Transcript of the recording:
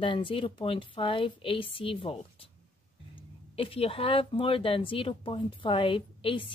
Than 0.5 AC volt. If you have more than 0.5 AC